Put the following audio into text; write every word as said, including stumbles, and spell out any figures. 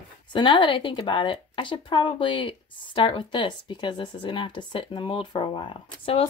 So now that I think about it, I should probably start with this because this is gonna have to sit in the mold for a while. So we'll